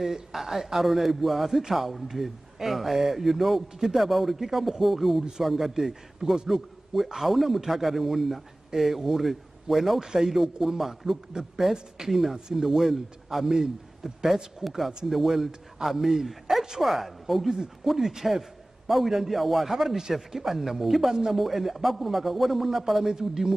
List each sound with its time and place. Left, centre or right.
0.0 s a man's voice: centre
14.6 s speech: right
15.0 s a man's voice: centre
18.9 s a man's voice: centre